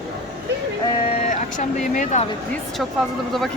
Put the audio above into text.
Akşam da yemeğe davetliyiz. Çok fazla da burada vakit